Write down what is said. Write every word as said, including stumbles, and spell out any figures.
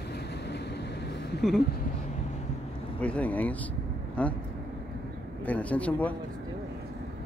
What do you think, Angus? Huh? Paying attention, boy?